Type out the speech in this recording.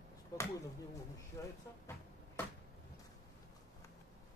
Спокойно в него вмещается.